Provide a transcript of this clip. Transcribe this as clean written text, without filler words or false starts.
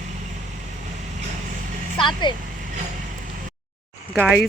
साप आहे. गाईज.